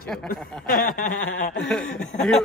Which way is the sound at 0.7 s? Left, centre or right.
Left.